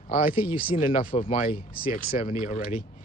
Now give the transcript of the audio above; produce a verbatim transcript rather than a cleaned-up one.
I think you've seen enough of my C X seventy already.